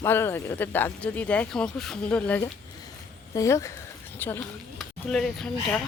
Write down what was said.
ভালো লাগে ওদের ডাক যদি দেয়, আমার খুব সুন্দর লাগে। যাই হোক, চলো। ফুলের এখানটা।